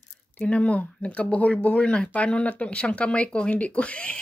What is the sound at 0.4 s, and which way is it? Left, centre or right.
Speech, left.